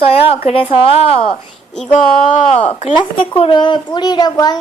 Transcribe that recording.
그래서 이거 글라스 데코를 뿌리려고.